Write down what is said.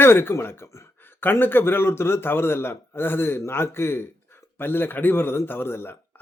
அனைவருக்கும் வணக்கம். கண்ணுக்கு விரல் உறுத்துறது தவறுதெல்லாம், அதாவது நாக்கு பல்லில் கடிபடுறதும் தவறுதெல்லாம்.